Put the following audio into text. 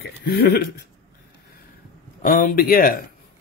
Okay. But yeah.